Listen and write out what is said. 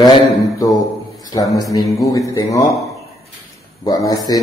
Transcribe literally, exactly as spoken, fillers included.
Untuk selama seminggu kita tengok. Buat masa.